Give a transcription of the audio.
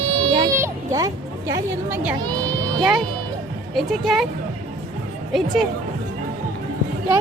Gel, gel, gel yanıma gel. Gel. Ece gel. Ece. Gel.